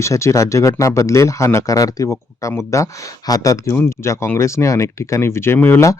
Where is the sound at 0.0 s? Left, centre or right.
Left.